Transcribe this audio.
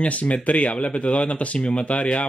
Μια συμμετρία. Βλέπετε εδώ ένα από τα σημειωματάρια.